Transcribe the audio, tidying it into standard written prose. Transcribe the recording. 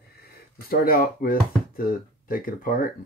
To start out with, to take it apart.